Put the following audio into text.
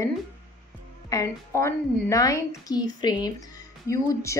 And on 9th keyframe you